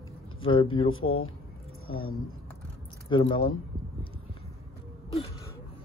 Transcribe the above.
Very beautiful bitter melon.